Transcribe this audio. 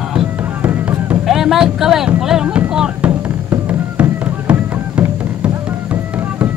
Mai kau, boleh mai kor.